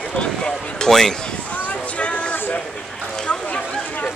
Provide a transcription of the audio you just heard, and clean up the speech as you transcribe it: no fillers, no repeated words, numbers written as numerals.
Plane.